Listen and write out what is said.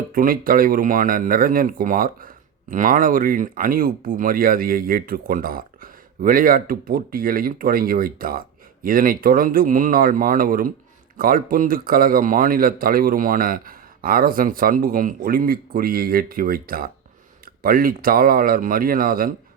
துணைத் தலைவருமான நிரஞ்சன்குமார் மாணவர்களின் அணிவகுப்பு மரியாதையை ஏற்றுக்கொண்டார். விளையாட்டுப் போட்டிகளையும் தொடங்கி வைத்தார். இதனைத் தொடர்ந்து முன்னாள் மாணவரும் கால்பந்து கழக மாநில தலைவருமான அரசன் சண்முகம் ஒலிம்பிக் கொடியை ஏற்றி வைத்தார். பள்ளி தாளாளர் மரியநாதன்.